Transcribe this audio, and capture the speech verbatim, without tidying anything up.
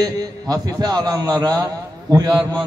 Hafife alanlara uyarmanız.